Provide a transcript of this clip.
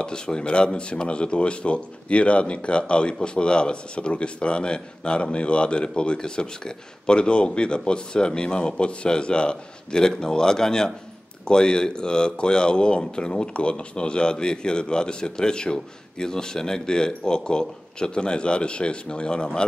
Svojim radnicima na zadovoljstvo i radnika, ali i poslodavaca. Sa druge strane, naravno i vlade Republike Srpske. Pored ovog vida podsticaja, mi imamo podsticaje za direktna ulaganja, koja u ovom trenutku, odnosno za 2023. iznose negdje oko 14,6 miliona maraka.